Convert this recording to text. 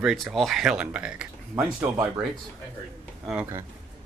Vibrates to all hell and back. Mine still vibrates. I heard. Oh, okay.